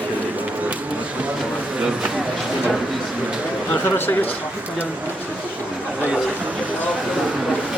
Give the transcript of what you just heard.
Arkadaşlar geç. Gelin. Geç.